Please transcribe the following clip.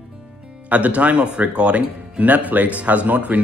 At the time of recording, Netflix has not renewed.